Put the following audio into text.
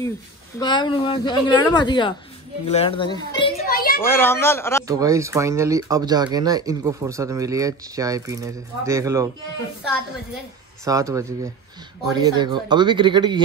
England बच गया। England नहीं। ओए रामलाल। तो गाइस फाइनली अब जाके ना इनको फुर्सत मिली है चाय पीने से। देख लो 7 बज गए। 7 बज गए। और ये देखो अभी भी क्रिकेट की।